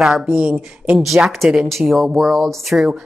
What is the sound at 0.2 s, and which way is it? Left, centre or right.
Speech, centre.